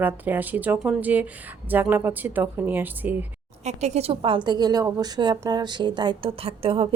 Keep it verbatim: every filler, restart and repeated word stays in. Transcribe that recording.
রাত্রে আসি, যখন যে জাগনা পাচ্ছি তখনই আসছি। একটা কিছু পালতে গেলে অবশ্যই আপনার সেই দায়িত্ব থাকতে হবে।